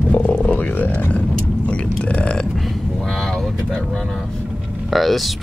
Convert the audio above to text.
Oh, look at that. Look at that. Wow, look at that runoff. All right, this is